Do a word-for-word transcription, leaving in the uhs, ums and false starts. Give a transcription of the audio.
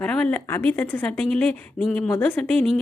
பரவாயில்ல, அபி தச்ச சட்டைங்களே நீங்கள் மொதல் சட்டையை நீங்கள்.